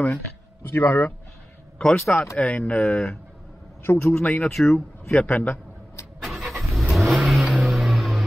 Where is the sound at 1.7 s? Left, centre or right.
Centre.